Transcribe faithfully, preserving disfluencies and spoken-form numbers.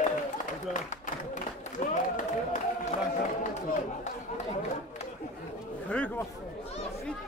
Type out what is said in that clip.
Geheugen was.